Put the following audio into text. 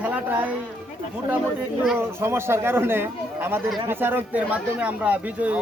খেলাটাই মোটামুটি একটু সমস্যার কারণে আমাদের বিচারকদের মাধ্যমে আমরা বিজয়ী।